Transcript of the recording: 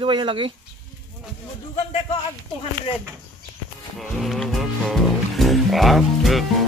Duwa na lagi. Mudugang dako ag 200.